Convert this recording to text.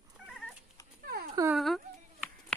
हाँ।